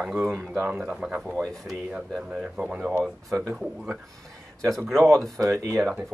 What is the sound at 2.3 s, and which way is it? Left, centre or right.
Speech, centre.